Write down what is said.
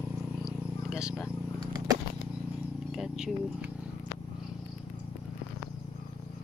Tigas pa. Pikachu.